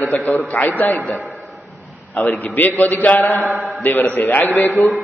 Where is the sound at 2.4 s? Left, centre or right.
Left.